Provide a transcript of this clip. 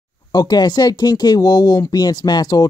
Okay, I said King K. Rool won't be in Smash Ultimate.